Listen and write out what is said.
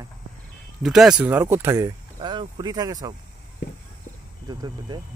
দুটাই আছে আৰু ক'ত থাকে? আৰু ঘূৰি থাকে চব। য'তে ত'তে।